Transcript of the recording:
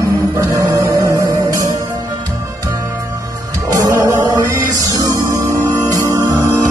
O Isu.